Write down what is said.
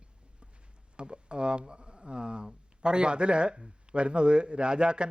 അപ്പം അതിൽ വരുന്നത് രാജാക്കൻ.